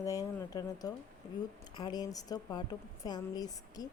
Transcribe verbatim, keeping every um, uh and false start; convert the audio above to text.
తనదైన నటనతో యూత్ ఆడియెన్స్తో పాటు ఫ్యామిలీస్కి.